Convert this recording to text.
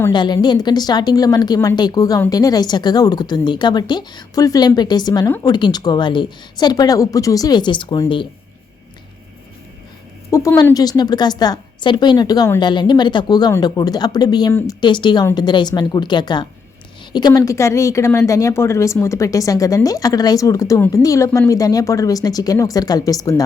ఉండాలండి, ఎందుకంటే స్టార్టింగ్లో మనకి మంట ఎక్కువగా ఉంటేనే రైస్ చక్కగా ఉడుకుతుంది. కాబట్టి ఫుల్ ఫ్లేమ్ పెట్టేసి మనం ఉడికించుకోవాలి. సరిపడా ఉప్పు చూసి వేసేసుకోండి. ఉప్పు మనం చూసినప్పుడు కాస్త సరిపోయినట్టుగా ఉండాలండి, మరి తక్కువగా ఉండకూడదు. అప్పుడే బియ్యం టేస్టీగా ఉంటుంది రైస్ మనకి ఉడికాక. ఇక మనకి కర్రీ ఇక్కడ మనం ధనియా పౌడర్ వేసి మూత పెట్టేసాం కదండి, అక్కడ రైస్ ఉడుకుతూ ఉంటుంది. ఈలోపు మనం ఈ ధనియా పౌడర్ వేసిన చికెన్ ఒకసారి కలిపేసుకుందాం.